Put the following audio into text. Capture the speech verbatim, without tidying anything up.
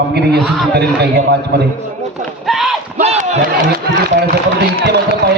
कामगिरी यशस्वी करेल का या मॅच मध्ये? पाहण्याचं, परंतु इथे मात्र पाहिलं.